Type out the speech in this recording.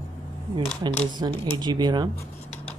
You will find this is an 8 GB RAM.